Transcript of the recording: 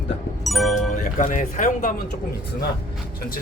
뭐 약간의 사용감은 조금 있으나 전체.